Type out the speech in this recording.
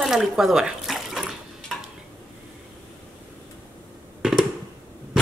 A la licuadora.